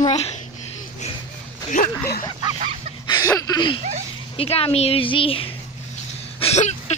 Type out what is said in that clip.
You got me, Uzi.